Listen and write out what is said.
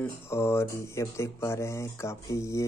और ये आप देख पा रहे हैं काफ़ी ये।